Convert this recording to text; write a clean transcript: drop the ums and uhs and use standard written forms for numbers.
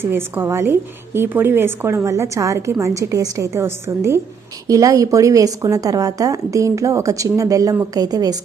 వేసుకోవాలి. ఈ పొడి వేసుకోవడం వల్ల చారుకి మంచి టేస్ట్ అయితే వస్తుంది. ఇలా ఈ పొడి వేసుకున్న తర్వాత దీంట్లో ఒక చిన్న బెల్లం ముక్క అయితే వేసుకోవాలి.